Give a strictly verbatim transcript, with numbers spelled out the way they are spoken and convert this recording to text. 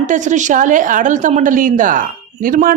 Montessori ಶಾಲೆ ಆಡಳಿತ ಮಂಡಳಿಯಿಂದ ನಿರ್ಮಾಣ.